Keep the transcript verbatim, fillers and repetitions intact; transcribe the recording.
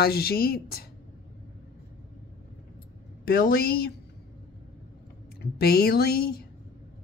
Ajit, Billy, Bailey.